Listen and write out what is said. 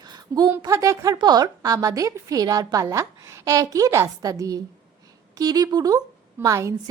গুম্ফা দেখার পর আমাদের ফেরার পালা একই রাস্তা দিয়ে কিরিবুরু মাইন্স।